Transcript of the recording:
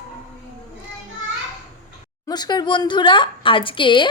নমস্কার বন্ধুরা, আজকে